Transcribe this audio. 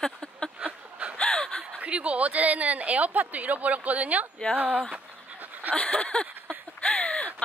그리고 어제는 에어팟도 잃어버렸거든요. 야.